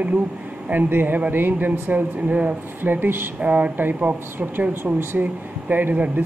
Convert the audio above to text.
Loop, and they have arranged themselves in a flattish type of structure. So we say that it is a